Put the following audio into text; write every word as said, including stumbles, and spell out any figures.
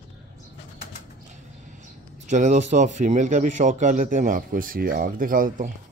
चलें दोस्तों, आप फीमेल का भी शौक़ कर लेते हैं। मैं आपको इसकी आँख दिखा देता हूँ।